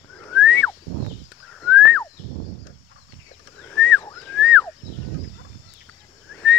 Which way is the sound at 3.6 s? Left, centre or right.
Centre.